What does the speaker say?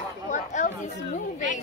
What else is moving?